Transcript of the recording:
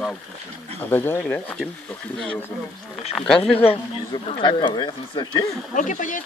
A Beďa je kde s tím? Kam zmizel? Takhle, já jsem se všim. Holky, podívejte.